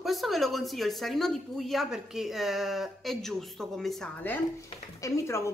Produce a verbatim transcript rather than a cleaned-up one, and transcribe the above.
Questo ve lo consiglio, il salino di Puglia, perché eh, è giusto come sale e mi trovo.